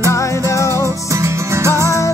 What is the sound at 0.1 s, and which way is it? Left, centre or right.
Music, left.